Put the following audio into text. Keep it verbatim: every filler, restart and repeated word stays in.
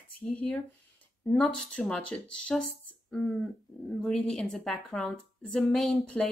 tea here. Not too much, it's just mm, really in the background. The main play.